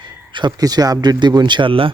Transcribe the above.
সব কিছু আপডেট দেবো ইনশাআল্লাহ।